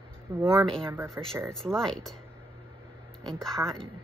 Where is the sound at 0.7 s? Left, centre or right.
Right.